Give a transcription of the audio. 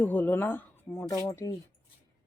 হলো না মোটামুটি।